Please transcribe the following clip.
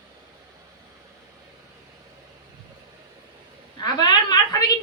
আবার মার খাবে কিন্তু।